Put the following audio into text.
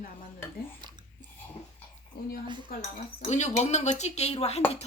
남았는데? 은유 한 숟갈 남았어? 은유 먹는 거 찍게 이리 와 한 입.